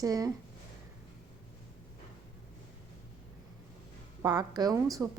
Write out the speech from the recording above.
பார்க்கவும் சூப்பர்.